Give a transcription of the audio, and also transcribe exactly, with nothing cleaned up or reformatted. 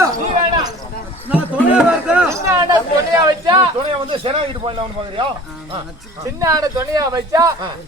நீ வேணாம். நான் துணையா இருக்கேன். சின்ன ஆடை துணையா வச்சா துணையை வந்து செனாகிட்டு போயிடலாம்னு பாக்குறியா? சின்ன ஆடை துணையா வச்சா.